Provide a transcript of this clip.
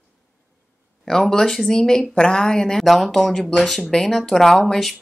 É um blushzinho meio praia, né? Dá um tom de blush bem natural, mas